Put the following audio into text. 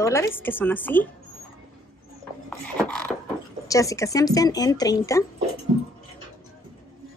Dólares, que son así. Jessica Simpson en 30.